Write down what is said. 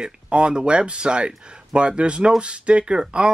On the website, but there's no sticker on.